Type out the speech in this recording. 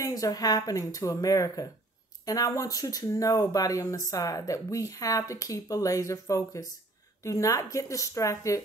Things are happening to America. And I want you to know, Body of Messiah, that we have to keep a laser focus. Do not get distracted.